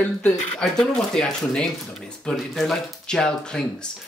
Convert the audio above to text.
I don't know what the actual name for them is, but they're like gel clings.